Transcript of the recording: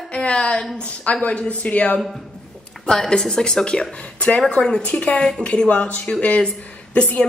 And I'm going to the studio, but this is like so cute. Today I'm recording with TK and Katie Welch, who is the CM.